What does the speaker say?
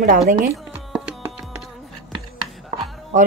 डाल देंगे और।